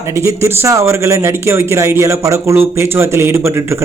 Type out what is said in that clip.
நடிகை திரிஷா அவர்களை நடிக்க வைக்கிற ஐடியால படக்குழு பேச்சுவார்த்தையில் ஈடுபட்டு.